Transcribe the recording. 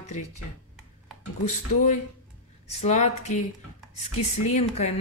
Смотрите, густой, сладкий, с кислинкой.